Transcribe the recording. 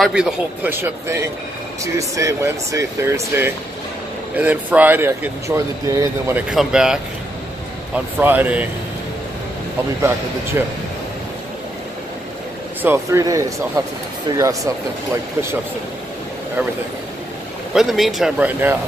Might be the whole push-up thing, Tuesday, Wednesday, Thursday, and then Friday I can enjoy the day, and then when I come back on Friday, I'll be back at the gym. So 3 days, I'll have to figure out something like push-ups and everything. But in the meantime, right now,